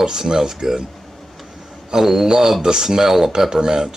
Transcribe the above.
It smells good. I love the smell of peppermint.